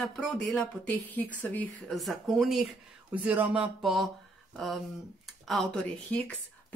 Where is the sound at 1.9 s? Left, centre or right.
Centre.